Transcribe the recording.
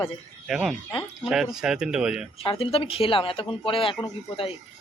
বাজে? এখন? হ্যাঁ, 3:30 বাজে। 3:30 তো আমি খেলাম, এতক্ষণ পরেও এখনো কি কোথায়?